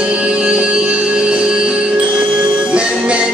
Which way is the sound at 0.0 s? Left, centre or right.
Right.